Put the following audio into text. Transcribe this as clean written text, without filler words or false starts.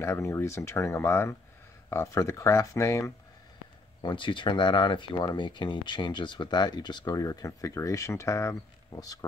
Have any reason turning them on. For the craft name, once you turn that on, if you want to make any changes with that, you just go to your configuration tab. We'll scroll.